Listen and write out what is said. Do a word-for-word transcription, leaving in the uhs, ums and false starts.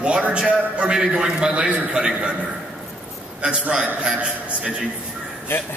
Water jet, or maybe going to my laser cutting vendor. That's right, Patch Sketchy.